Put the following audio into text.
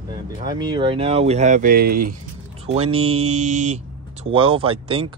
And behind me right now we have a 2012, I think.